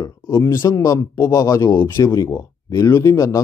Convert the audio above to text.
음성만 뽑아가지고 없애버리고 멜로디만.